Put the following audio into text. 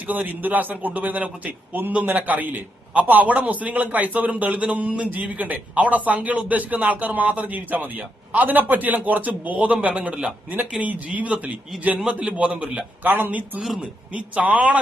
ഒരു ഹിന്ദുരാഷ്ട്രം കൊണ്ടുവരുന്നതിനെ കുറിച്ച് ഒന്നും നിനക്കറിയില്ലേ? അപ്പൊ അവിടെ മുസ്ലിങ്ങളും ക്രൈസ്തവരും ദളിതനും ഒന്നും ജീവിക്കണ്ടേ? അവിടെ സംഖ്യകൾ ഉദ്ദേശിക്കുന്ന ആൾക്കാർ മാത്രം ജീവിച്ചാൽ മതിയാ? അതിനെപ്പറ്റിയെല്ലാം കുറച്ച് ബോധം വരണം കേട്ടില്ല. നിനക്കിനി ഈ ജീവിതത്തിൽ, ഈ ജന്മത്തിൽ ബോധം വരില്ല. കാരണം നീ തീർന്ന്, നീ ചാണ.